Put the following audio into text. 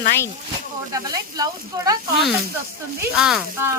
9. 499. Blouse కూడా cotton వస్తుంది.